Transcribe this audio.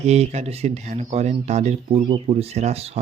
এই একাদশীর ধ্যান করেন তাদের পূর্বপুরুষেরা।